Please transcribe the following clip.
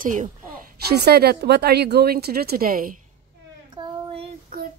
To you. She said that what are you going to do today? Going.